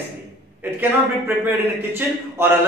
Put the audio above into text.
It cannot be prepared in a kitchen or a